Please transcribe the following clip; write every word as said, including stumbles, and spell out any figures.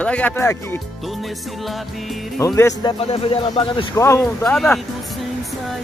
Olha atrás aqui. Tô nesse labirinto. Vamos ver se der pra defender a lambaga nos corvos, montada.